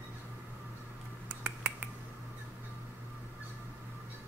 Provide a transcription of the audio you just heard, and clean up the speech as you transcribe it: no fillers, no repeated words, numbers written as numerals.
(no speech)